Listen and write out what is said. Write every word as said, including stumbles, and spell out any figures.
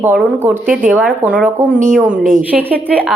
বরণ করতে দেওয়ার কোনো রকম নিয়ম নেই। সেক্ষেত্রে।